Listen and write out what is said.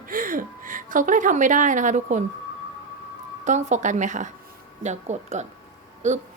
เขาก็เลยทำไม่ได้นะคะทุกคน กล้องโฟกัสไหมคะ เดี๋ยวกดก่อน อึ๊บ